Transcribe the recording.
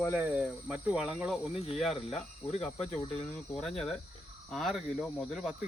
അതുപോലെ മറ്റു വളങ്ങളോ ഒന്നും ചെയ്യാറില്ല. ഒരു കപ്പ ചുവട്ടിൽ നിന്ന് കുറഞ്ഞത് 6 കിലോ മുതൽ 10